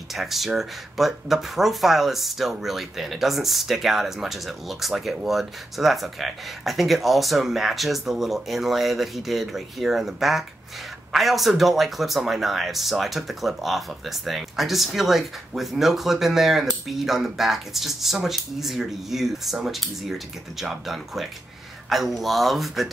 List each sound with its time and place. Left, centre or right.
0.1 s speech: centre